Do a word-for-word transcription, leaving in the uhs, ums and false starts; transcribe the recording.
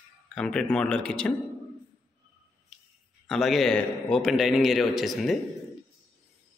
Complete modular kitchen. అలాగే open dining area వచ్చేసింది.